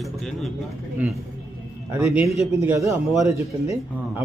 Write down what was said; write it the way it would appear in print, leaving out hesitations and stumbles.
అని చెప్పింది. అది నేను చెప్పింది కాదు, అమ్మవారే చెప్పింది.